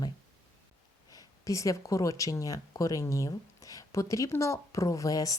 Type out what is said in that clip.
Після вкорочення коренів потрібно провести.